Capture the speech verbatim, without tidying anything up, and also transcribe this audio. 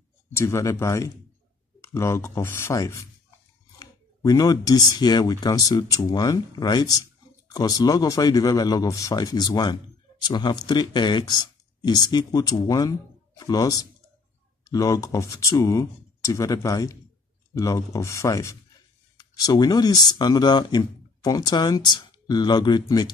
divided by log of five. We know this here we cancel to one, right? Because log of five divided by log of five is one. So we have three x is equal to one plus log of two divided by log of five. So we know this another important logarithmic.